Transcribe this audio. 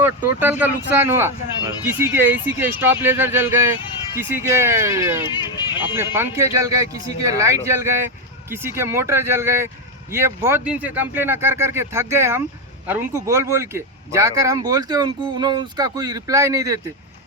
Total का नुकसान हुआ। किसी के एसी के स्टॉप लेजर जल गए, किसी के अपने पंखे जल गए, किसी के लाइट जल गए, किसी के मोटर जल गए। ये बहुत दिन से कंप्लेन कर कर के थक गए हम और उनको बोल बोल के जाकर हम बोलते उनको, उन्होंने उसका कोई रिप्लाई नहीं देते।